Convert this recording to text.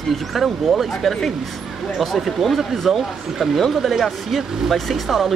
De Carangola, Espera Feliz. Nós efetuamos a prisão, encaminhamos a delegacia, vai ser instaurado